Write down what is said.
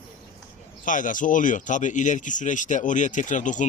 Faydası oluyor. Tabi ileriki süreçte oraya tekrar dokun.